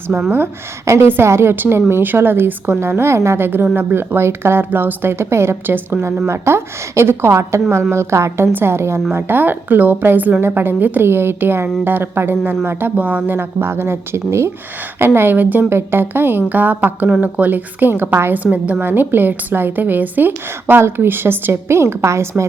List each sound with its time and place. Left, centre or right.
0.3 s a woman's voice: right
9.1 s a woman's voice: right
13.0 s speech: right
13.3 s a woman's voice: right
18.5 s a woman's voice: right